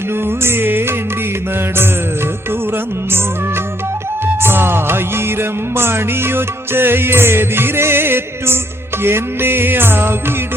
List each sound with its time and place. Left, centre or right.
0.3 s music: right
4.4 s music: right